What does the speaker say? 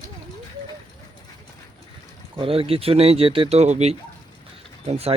করার কিছু নেই, যেতে তো হবেই, কারণ।